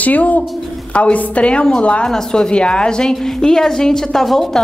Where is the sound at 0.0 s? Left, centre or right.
Left.